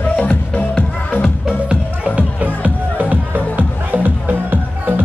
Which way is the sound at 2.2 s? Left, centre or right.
Right.